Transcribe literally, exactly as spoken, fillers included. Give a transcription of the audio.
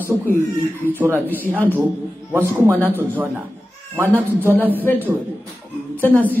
Wasuku ichora vishi hantu wasuku mwana tozola mwana tuzola fetu tena si.